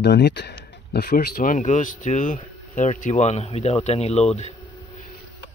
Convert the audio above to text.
Done it. The first one goes to 31 without any load.